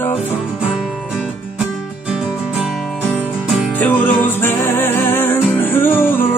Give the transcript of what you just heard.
Of a man. To those men who